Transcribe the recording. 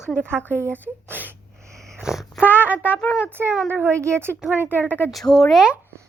দিয়ে ফাঁক হয়ে গেছে। তারপর হচ্ছে আমাদের হয়ে গিয়েছে একটুখানি তেলটাকে ঝরে।